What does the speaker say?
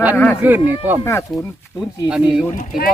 ฝันเมื่อคืนนี่พร้อม 50 04 อันนี้ 40 ที่